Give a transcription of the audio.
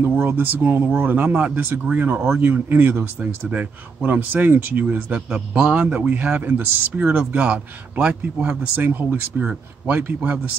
The world, this is going on in the world, and I'm not disagreeing or arguing any of those things today. What I'm saying to you is that the bond that we have in the Spirit of God, black people have the same Holy Spirit, white people have the